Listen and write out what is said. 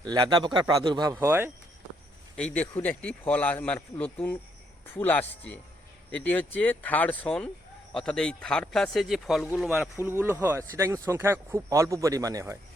লেদা পোকার প্রাদুর্ভাব হয়। এই দেখুন একটি ফল, মানে নতুন ফুল আসছে। এটি হচ্ছে থার্ড সন, অর্থাৎ এই থার্ড ফ্লাশে যে ফলগুলো মানে ফুলগুলো হয় সেটা কিন্তু সংখ্যা খুব অল্প পরিমাণে হয়।